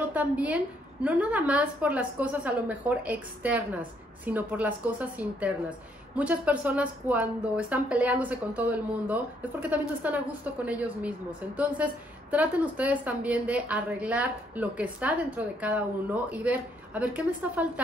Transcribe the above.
También no nada más por las cosas a lo mejor externas, sino por las cosas internas. Muchas personas cuando están peleándose con todo el mundo es porque también no están a gusto con ellos mismos. Entonces, traten ustedes también de arreglar lo que está dentro de cada uno y ver, a ver, ¿qué me está faltando?